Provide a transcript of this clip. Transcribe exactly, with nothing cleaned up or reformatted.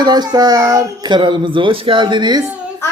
Arkadaşlar, kanalımıza hoş geldiniz.